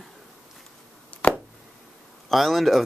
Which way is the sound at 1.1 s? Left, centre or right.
Left.